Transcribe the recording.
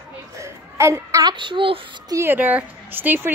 An actual theater. Stay for